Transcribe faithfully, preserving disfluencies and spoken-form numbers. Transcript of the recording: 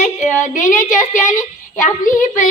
देण्याची असते आणि आपली ही.